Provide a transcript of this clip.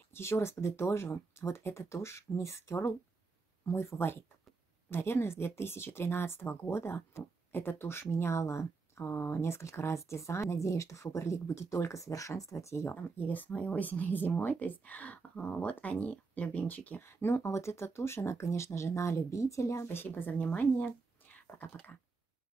Еще раз подытожу, вот эта тушь Miss Curl мой фаворит. Наверное, с 2013 года эта тушь меняла несколько раз дизайн. Надеюсь, что Faberlic будет только совершенствовать ее и весной, и осенью, и зимой. То есть вот они, любимчики. Ну, а вот эта тушь, она, конечно же, на любителя. Спасибо за внимание. Пока-пока.